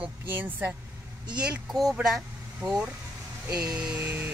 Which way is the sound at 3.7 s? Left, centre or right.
Centre.